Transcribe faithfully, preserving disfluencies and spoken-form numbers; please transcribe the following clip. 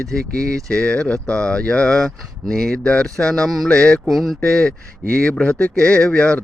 సన్నిధికి చేరతాయా? నీ దర్శనం లేకుంటే ఈ బ్రతుకే వ్యర్థ.